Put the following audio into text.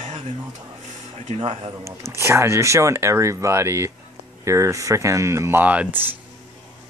I have a Molotov. I do not have a Molotov. God, you're showing everybody your freaking mods.